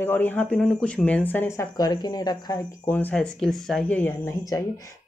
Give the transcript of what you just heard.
और यहाँ पे इन्होंने कुछ मेंशन ऐसा करके नहीं रखा है कि कौन सा स्किल्स चाहिए या नहीं चाहिए।